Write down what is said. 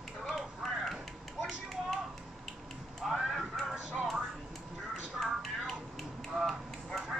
Hello, friend. What you want? I am very sorry to disturb you. My friend.